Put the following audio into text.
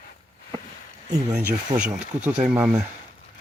I będzie w porządku. Tutaj mamy.